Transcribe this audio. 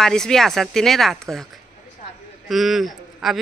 बारिश भी आ सकती नहीं रात को तक। अभी।